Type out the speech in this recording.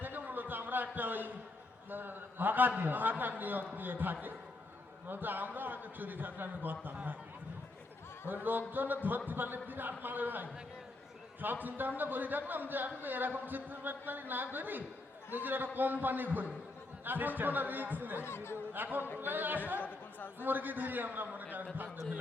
থেকে মূলত আমরা একটা ওই হকার নিয়ম। হকার নিয়োগ দিয়ে থাকি। মূলত আমরা আগে চুরি চাকরামি করতাম না, ওই লোকজন ধরতে পারলে বিরাট মারে ভাই। সব চিন্তা ভাবনা করে দেখলাম যে আসলে এরকম চিত্র বাটপারি না করি, নিজের একটা কোম্পানি খুলি। এখন কোনো রিস্ক নেই, এখন আসে মুরগি ধরি আমরা মনে করেন।